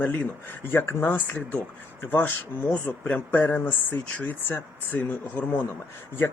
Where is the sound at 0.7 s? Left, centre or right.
Left.